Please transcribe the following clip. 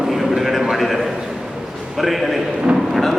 ಈಗ ಬಿಡುಗಡೆ ಮಾಡಿದ್ದಾರೆ. ಬರ್ರಿ ಅನಿಲ್. ಹಣನೂ.